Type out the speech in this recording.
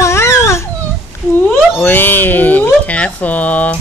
Wait, careful.